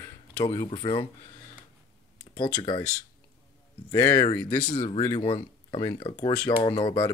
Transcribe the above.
Tobe Hooper film, Poltergeist. This is a really one. I mean, of course, y'all know about it.